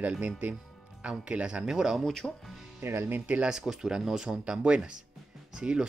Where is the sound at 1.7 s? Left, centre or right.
Centre.